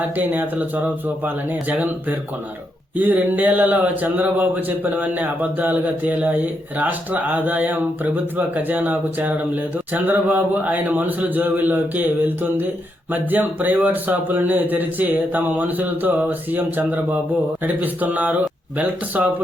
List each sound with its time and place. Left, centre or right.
0.2 s speech: right